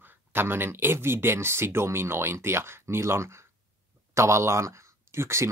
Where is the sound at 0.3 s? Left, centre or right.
Right.